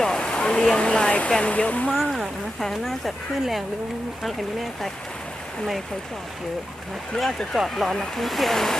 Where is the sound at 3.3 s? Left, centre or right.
Centre.